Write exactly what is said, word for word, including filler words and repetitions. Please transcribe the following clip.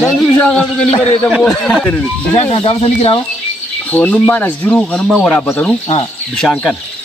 Namni bishaan kana dhuganii bareedamoo. Bishaan kana gaafa sanii jiraa? Wannummaan as jiru kanummaan waraabbatanu bishaan kana.